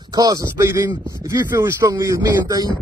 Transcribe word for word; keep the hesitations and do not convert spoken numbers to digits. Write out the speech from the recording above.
Cars are speeding. If you feel as strongly as me and Dean,